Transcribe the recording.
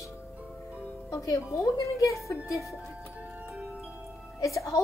Okay, what we're gonna get for this one? It's all.